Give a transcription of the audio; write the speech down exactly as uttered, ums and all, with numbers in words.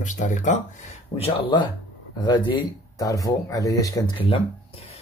نفس الطريقة، وان شاء الله غادي تعرفوا على ايش كنتكلم.